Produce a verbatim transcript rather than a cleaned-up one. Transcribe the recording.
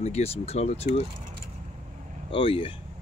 To get some color to it. Oh yeah.